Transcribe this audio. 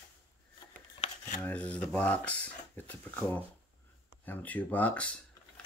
And this is the box, your typical M2 box.